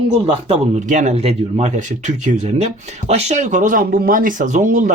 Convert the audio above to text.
Zonguldak'ta bulunur genelde diyorum arkadaşlar, Türkiye üzerinde. Aşağı yukarı o zaman bu Manisa, Zonguldak.